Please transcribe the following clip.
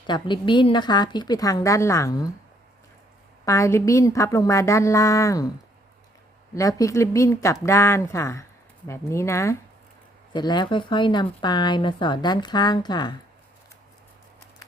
จับริบบิ้นนะคะพลิกไปทางด้านหลัง ปลายริบบิ้นพับลงมาด้านล่าง แล้วพลิกริบบิ้นกลับด้านค่ะ แบบนี้นะ เสร็จแล้วค่อยๆนำปลายมาสอดด้านข้างค่ะ